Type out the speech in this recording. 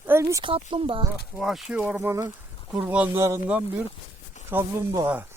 Ölmüş kaplumbağa. Vahşi ormanın kurbanlarından bir kaplumbağa.